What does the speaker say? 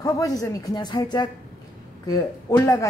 커버 지점이 그냥 살짝 그 올라가.